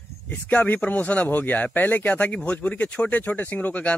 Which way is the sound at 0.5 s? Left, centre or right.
Left.